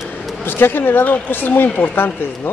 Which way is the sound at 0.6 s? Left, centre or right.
Left.